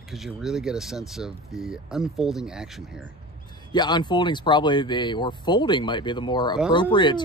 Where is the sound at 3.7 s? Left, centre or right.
Centre.